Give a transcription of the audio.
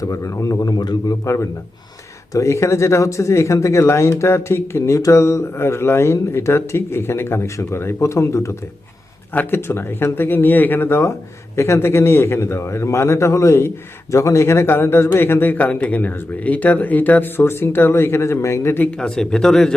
পারবেন, অন্য কোনো মডেলগুলো পারবেন না। তো এখানে যেটা হচ্ছে যে এখান থেকে লাইনটা ঠিক নিউট্রাল লাইন, এটা ঠিক এখানে কানেকশন করা এই প্রথম দুটোতে, আর কিচ্ছু না। এখান থেকে নিয়ে এখানে দেওয়া, এখান থেকে নিয়ে এখানে দেওয়া। এর মানেটা হলো এই, যখন এখানে কারেন্ট আসবে এখান থেকে কারেন্ট এখানে আসবে। এইটার সোর্সিংটা হলো এখানে যে ম্যাগনেটিক আছে ভেতরের।